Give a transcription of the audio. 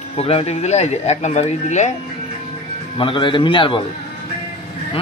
প্রোগ্রামে টিপে দিলে এই যে 1 নাম্বার দিলে মনে করো এটা মিনার বল।